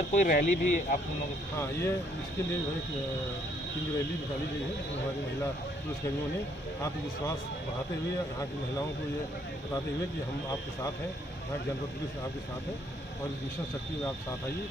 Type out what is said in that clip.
कोई रैली भी आप लोग? हाँ, ये इसके लिए जो है एक पिंक रैली निकाली गई है, जिसमें हमारी महिला पुलिसकर्मियों ने आत्मविश्वास बढ़ाते हुए यहाँ की महिलाओं को ये बताते हुए कि हम आपके साथ हैं, यहाँ की जनपद पुलिस आपके साथ है और इस मिशन शक्ति में आप साथ आइए।